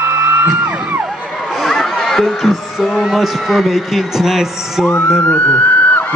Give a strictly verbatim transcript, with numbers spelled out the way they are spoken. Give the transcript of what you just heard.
Thank you so much for making tonight so memorable.